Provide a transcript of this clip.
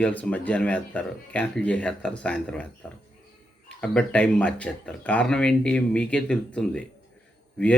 మధ్యాహ్నం వేస్తారు, క్యాన్సిల్ చేసేస్తారు, సాయంత్రం వేస్తారు. అబ్బాయి టైం మార్చేస్తారు. కారణం ఏంటి మీకే తెలుస్తుంది.